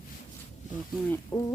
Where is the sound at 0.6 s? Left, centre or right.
Left.